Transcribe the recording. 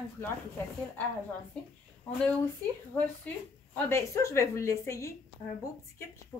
Une couleur qui est facile à agencer. On a aussi reçu, ah ben ça, je vais vous l'essayer, un beau petit kit qui pourrait